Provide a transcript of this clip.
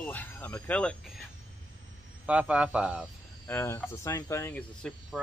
A McCulloch 555. It's the same thing as the Super Pro.